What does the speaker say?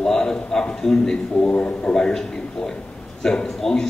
Lot of opportunity for writers to be employed. So as long as you